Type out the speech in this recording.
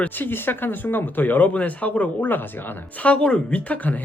치기 시작하는 순간부터 여러분의 사고력 올라가지가 않아요. 사고를 위탁하는.